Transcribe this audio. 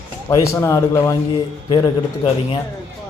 வயசான ஆடுகளை வாங்கி பேரை கெடுத்துக்காதீங்க.